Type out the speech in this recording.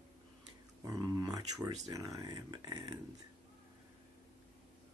Were much worse than I am, and.